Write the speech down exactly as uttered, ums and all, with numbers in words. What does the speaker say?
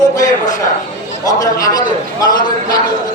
হয়ে বসে। অতএব আমাদের বাংলাদেশ জাতীয়।